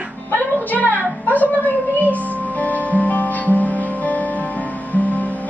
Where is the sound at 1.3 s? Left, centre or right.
Left.